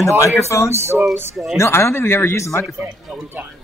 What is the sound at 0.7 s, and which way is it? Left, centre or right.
Speech, right.